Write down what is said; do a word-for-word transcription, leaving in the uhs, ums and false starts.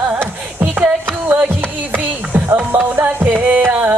I ke kuahiwi o Mauna Kea.